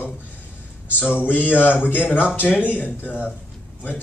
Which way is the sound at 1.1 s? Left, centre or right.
Left.